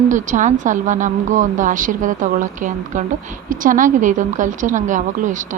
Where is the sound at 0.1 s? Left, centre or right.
Right.